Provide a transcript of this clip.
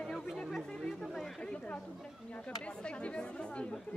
Eu vinha com essa ideia também, acredito. Nunca pensei que tivesse assim.